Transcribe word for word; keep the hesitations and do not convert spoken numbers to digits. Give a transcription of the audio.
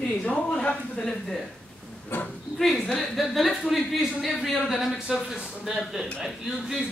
Increase. What will happen to the lift there? Increase. The, the, the lift will increase on every aerodynamic surface on the airplane, right? You increase.